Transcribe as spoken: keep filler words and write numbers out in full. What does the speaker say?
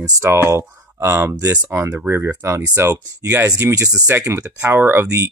Install um, this on the rear of your Felony. So you guys give me just a second with the power of the